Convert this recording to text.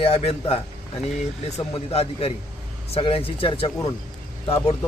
अभियंता आणि इथले संबंधित अधिकारी सगळ्यांशी चर्चा करून ताबडतोब.